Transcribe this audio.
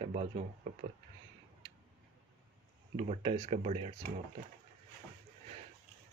है बाजुओं के ऊपर। दुपट्टा इसका बड़े अर्ज़ में होता है।